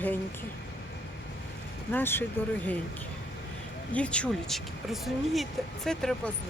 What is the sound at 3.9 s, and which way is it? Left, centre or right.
Speech, centre.